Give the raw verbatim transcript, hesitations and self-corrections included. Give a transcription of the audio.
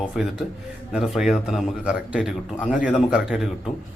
Of ചെയ്തിട്ട് നേരെ fry ചെയ്താൽ തന്നെ നമുക്ക് കറക്റ്റായിട്ട് കിട്ടും. അങ്ങനെ ചെയ്താൽ നമുക്ക് കറക്റ്റായിട്ട് കിട്ടും.